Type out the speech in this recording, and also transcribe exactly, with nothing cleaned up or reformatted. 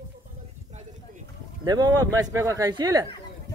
Demorou, mas você pegou a cartilha?